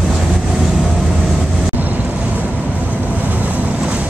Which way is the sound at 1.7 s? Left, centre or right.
Right.